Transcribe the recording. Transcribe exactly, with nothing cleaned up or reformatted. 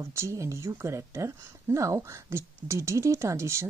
G and U character. Now the, the D D transition.